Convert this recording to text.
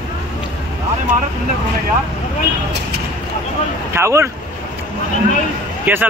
ठाकुर कैसा?